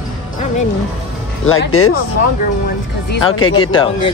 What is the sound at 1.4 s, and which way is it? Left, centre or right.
Speech, left.